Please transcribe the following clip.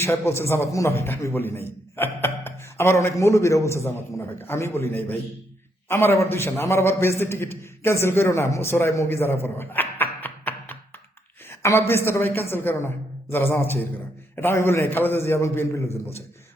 সাহেব বলছেন জামাত মুনাফেক, আমি বলি নাই। আবার অনেক মৌলবীরাও বলছে জামাত মুনাফেক, আমি বলি নাই ভাই। আমার আবার দুইশো না, আমার আবার বেহেস্তের টিকিট ক্যান্সেল করো না, সোরাই মগি যারা পড়ো, আমার বেহেস্তের ভাই ক্যান্সেল করো না যারা জামাত শিবির করো, এটা আমি বলি নাই, খালেদা জিয়া এবং বিএনপির লোকজন বলছে।